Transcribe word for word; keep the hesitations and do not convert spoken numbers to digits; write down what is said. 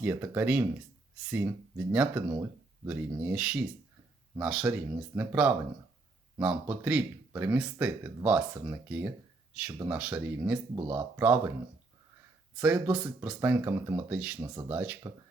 Є така рівність: сім відняти нуль дорівнює шість. Наша рівність неправильна. Нам потрібно перемістити два сірники, щоб наша рівність була правильною. Це є досить простенька математична задачка.